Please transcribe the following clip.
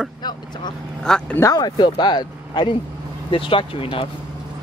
No, it's off. Now I feel bad. I didn't distract you enough.